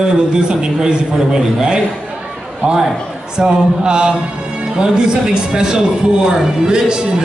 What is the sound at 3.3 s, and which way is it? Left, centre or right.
A man's voice, right.